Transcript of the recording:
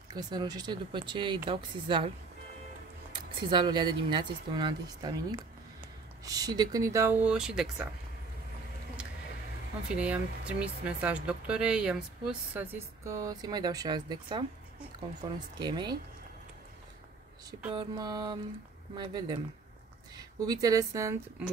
Că se înroșește după ce îi dau Xizal. Xizalul ea de dimineață este un antihistaminic. Și de când îi dau și Dexa. În fine, i-am trimis mesaj doctorei, i-am spus, a zis că să-i mai dau și azi Dexa, conform schemei. Și pe urmă mai vedem. Bubițele sunt